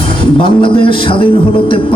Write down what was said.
বাংলাদেশ স্বাধীন হলো।